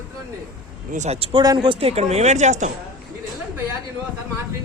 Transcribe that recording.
నువ్వు చచ్చిపోవడానికి వస్తే ఇక్కడ మేమేం చేస్తాం? మీరు వెళ్ళండి భయ్యా, నేను ఒకసారి మాట్లాడి.